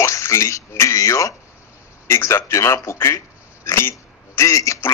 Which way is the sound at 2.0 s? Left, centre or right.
Left.